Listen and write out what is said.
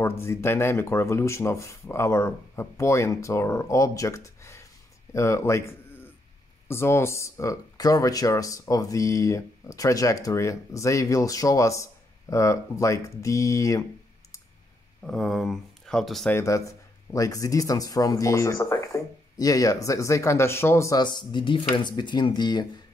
Or the dynamic or evolution of our point or object, like those curvatures of the trajectory, they will show us like the how to say that, like the distance from the forces affecting. Yeah, they kind of shows us the difference between the